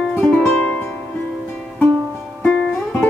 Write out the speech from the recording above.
(no speech)